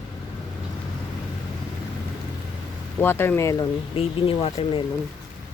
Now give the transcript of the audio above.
Watermelon. Baby ni watermelon.